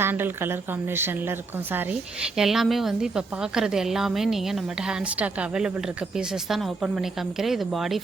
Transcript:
Sandal colour காம்பினேஷனில் இருக்கும் sorry எல்லாமே வந்து இப்போ பார்க்குறது எல்லாமே நீங்கள் நம்மகிட்ட hand stock available இருக்க பீசஸ் தான் நான் ஓப்பன் பண்ணி காமிக்கிறேன். இது பாடி.